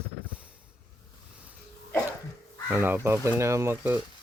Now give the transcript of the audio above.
ആണോ? അപ്പോൾ പിന്നെ നമുക്ക്.